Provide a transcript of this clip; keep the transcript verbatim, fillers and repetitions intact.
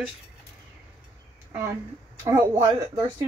Um, about why there seems.